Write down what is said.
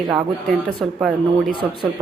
ಆಗುತ್ತೆ ಅಂತ ಸ್ವಲ್ಪ ನೋಡಿ, ಸ್ವಲ್ಪ ಸ್ವಲ್ಪ.